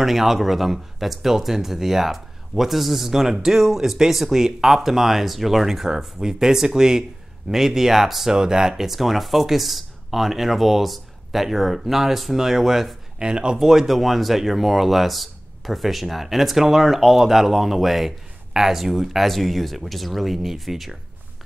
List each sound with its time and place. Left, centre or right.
0.0 s speech: centre
13.2 s speech: right
13.7 s speech: centre